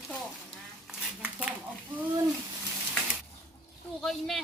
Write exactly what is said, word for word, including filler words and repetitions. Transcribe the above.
มาซ่อมเอาฟืน ตู้ก็อีแม่